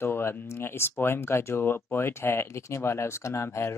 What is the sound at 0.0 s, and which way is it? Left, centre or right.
Speech, left.